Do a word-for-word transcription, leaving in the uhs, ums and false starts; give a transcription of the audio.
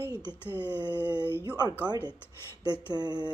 That uh, you are guarded, that uh,